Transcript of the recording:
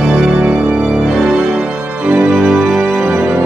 (no speech)